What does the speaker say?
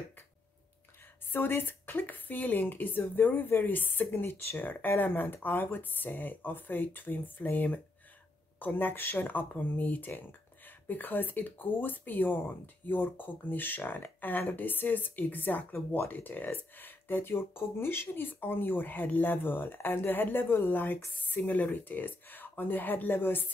So this click feeling is a very, very signature element, I would say, of a twin flame connection upon meeting, because it goes beyond your cognition. And this is exactly what it is, that your cognition is on your head level, and the head level likes similarities. On the head level,